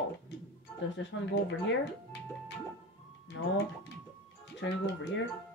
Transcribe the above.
Does this one go over here? No. Train go over here?